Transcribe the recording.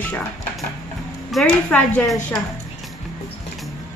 Siya. Very fragile siya.